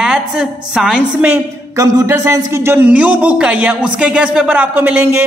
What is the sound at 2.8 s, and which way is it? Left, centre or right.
Speech, centre.